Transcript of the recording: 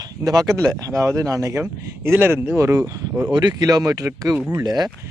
இந்த பக்கத்தில், அதாவது நான் நினைக்கிறேன் இதிலிருந்து ஒரு கிலோமீட்டருக்கு உள்ள.